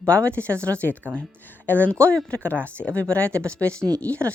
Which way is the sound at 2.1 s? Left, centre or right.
Left.